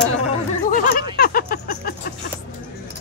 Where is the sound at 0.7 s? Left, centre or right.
Left.